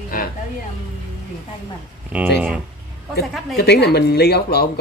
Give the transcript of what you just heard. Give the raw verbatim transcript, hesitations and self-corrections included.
À. Tới um, miền Tây mình. Ừ. Có xe khách cái tuyến này mình đi ra quốc lộ không?